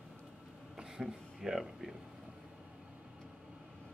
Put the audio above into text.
You have a beautiful.